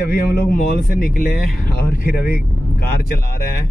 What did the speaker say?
अभी हम लोग मॉल से निकले हैं और फिर अभी कार चला रहे हैं।